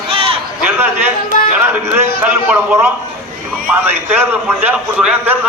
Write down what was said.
எடுத்தாச்சு, இடம் இருக்குது, கல் போட போறோம். அந்த தேர்தல் முடிஞ்சா கொடுத்துருவோம். தேர்தல்.